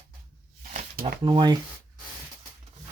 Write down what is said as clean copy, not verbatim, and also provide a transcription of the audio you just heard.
หลักหน่วย